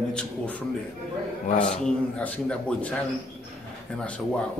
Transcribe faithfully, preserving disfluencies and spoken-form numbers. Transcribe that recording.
We took off from there. Wow. I seen, I seen that boy talent, and I said, wow.